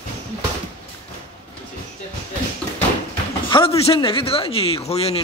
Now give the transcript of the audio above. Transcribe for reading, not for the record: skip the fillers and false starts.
하나, 둘, 셋, 네 개 들어가야지, 호연이.